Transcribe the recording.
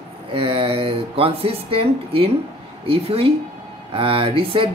consistent in if we reset.